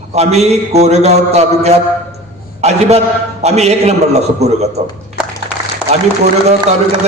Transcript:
आम्ही कोरेगाव तालुक्यात अजिबात आम्ही एक नंबरला असतो कोरेगाव तालुका. आम्ही कोरेगाव तालुक्याचा.